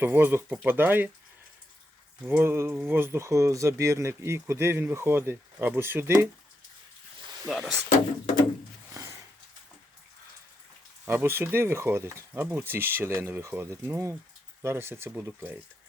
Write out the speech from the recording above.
Воздух попадає в воздухозабірник, і куди він виходить? Або сюди. Зараз. Або сюди виходить, або в ці щілини виходить. Ну, зараз я це буду клеїти.